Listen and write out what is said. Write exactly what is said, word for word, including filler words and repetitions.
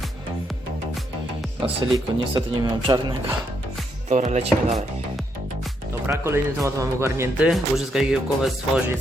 Na silikon, niestety nie miałem czarnego. Dobra, lecimy dalej. Dobra, kolejny temat mamy ogarnięty. Łożyska igiełkowe stworzy.